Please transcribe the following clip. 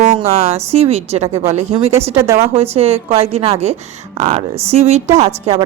Seaweed যেটাকে বলে, humic অ্যাসিডটা দেওয়া হয়েছে কয়েকদিন আগে, আর সিউইডটা আজকে আবার।